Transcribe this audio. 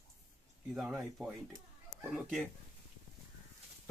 ഇതാണ് I point. അപ്പോൾ നോക്കിയേ.